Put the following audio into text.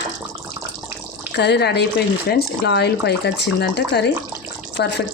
Curry ready అయిపోయింది friends. ఇలా oil పైకి వచ్చిందంటే కర్రీ పర్ఫెక్ట్.